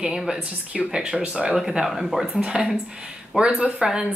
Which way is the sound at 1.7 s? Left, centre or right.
Centre.